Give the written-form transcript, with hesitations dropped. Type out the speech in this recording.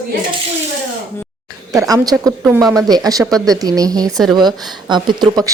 तर आमच्या कुटुंबामध्ये अशा पद्धतीने हे सर्व पितृपक्ष.